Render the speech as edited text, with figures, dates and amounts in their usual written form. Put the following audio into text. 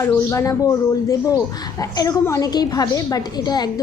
Role বানাবো, role দেবো, এরকম অনেকেই ভাবে, বাট এটা একদম।